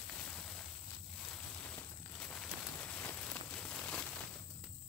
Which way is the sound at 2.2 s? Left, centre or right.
Centre.